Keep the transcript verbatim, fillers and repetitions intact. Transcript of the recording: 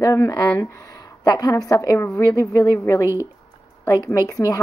Them and that kind of stuff. It really, really, really like makes me happy.